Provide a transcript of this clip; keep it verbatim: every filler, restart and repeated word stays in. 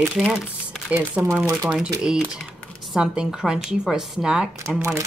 Nutrients. If someone were going to eat something crunchy for a snack and wanted